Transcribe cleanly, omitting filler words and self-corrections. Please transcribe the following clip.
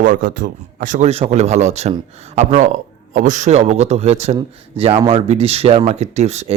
বরকাতু। আশা করি সকলে ভালো আছেন। আপনারা অবশ্যই অবগত হয়েছেন যে আমার BD share market tips.